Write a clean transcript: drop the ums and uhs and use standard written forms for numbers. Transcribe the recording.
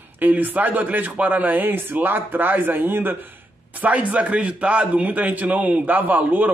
Ele sai do Atlético Paranaense lá atrás ainda, sai desacreditado, muita gente não dá valor.